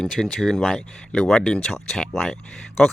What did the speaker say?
นชื้นๆไว้ หรือว่าดินเฉาะแฉะไว้ก็